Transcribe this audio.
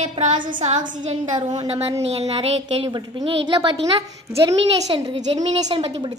Process oxygen தரும். இந்த மாதிரி நீங்கள் நிறைய கேள்விப்பட்டிருப்பீங்க. இதில் பார்த்தீங்கன்னா ஜெர்மினேஷன் இருக்குது. ஜெர்மினேஷன் பற்றி.